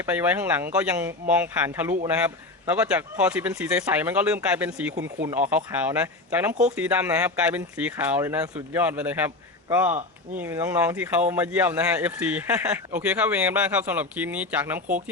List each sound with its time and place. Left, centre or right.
0.0 s speech: centre
14.8 s speech: right